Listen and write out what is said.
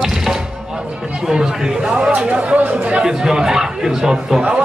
Arvostan suuresti. Kiitos Jani, kiitos Otto.